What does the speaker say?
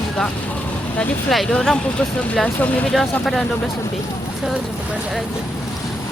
Juga. Tadi flight dia orang pukul 11. So maybe dia orang sampai dalam 12 lebih. So jumpa korang sekejap lagi.